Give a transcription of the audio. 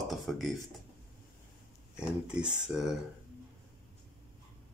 Of a gift. And this.